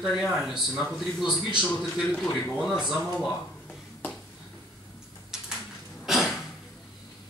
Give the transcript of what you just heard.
Реальності нам потрібно збільшувати територію, бо вона замала.